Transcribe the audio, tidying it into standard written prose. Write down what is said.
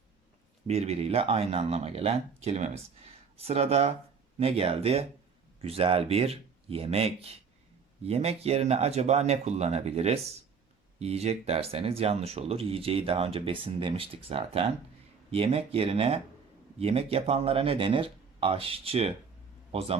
Birbiriyle aynı anlama gelen kelimemiz. Sırada ne geldi? Güzel bir yemek. Yemek yerine acaba ne kullanabiliriz? Yiyecek derseniz yanlış olur. Yiyeceği daha önce besin demiştik zaten. Yemek yerine yemek yapanlara ne denir? Aşçı. O zaman